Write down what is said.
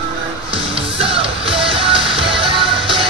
So get up, get up, get